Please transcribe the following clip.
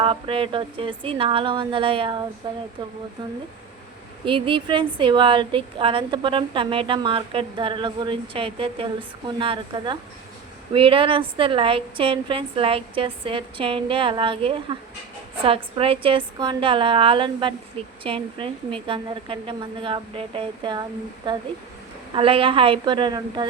Top rate వచ్చేసి 450 రూపాయలు అయితే పోతుంది. ఇది ఫ్రెండ్స్ ఇవాళ అనంతపురం టమాటా మార్కెట్ ధరల గురించి అయితే తెలుసుకున్నారు కదా. వీడియో నచ్చితే లైక్ చేయండి ఫ్రెండ్స్, లైక్ చేసి షేర్ చేయండి, అలాగే సబ్స్క్రైబ్ చేసుకోండి, అలా ఆల్ అని బటన్ క్లిక్ చేయండి ఫ్రెండ్స్. మీకు అందరికంటే ముందుగా అప్డేట్ అయితే అందుతుంది. అలాగే హైపర్ అని ఉంటుంది.